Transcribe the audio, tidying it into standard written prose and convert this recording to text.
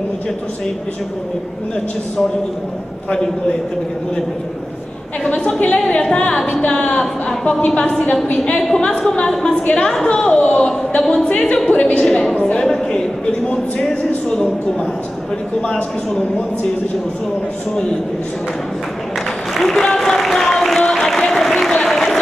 Un oggetto semplice come un accessorio di moda, tra virgolette, perché non è proprio questo. Ecco, ma so che lei in realtà abita a pochi passi da qui. È comasco mascherato o da monzese oppure viceversa? Il problema è che per i monzesi sono un comasco, per i comaschi sono un monzese, cioè non sono niente, sono Un grosso applauso a Pietro Bricola che adesso